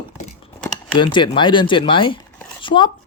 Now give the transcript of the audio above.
เดือน7ไหมเดือน7ไหมชวบ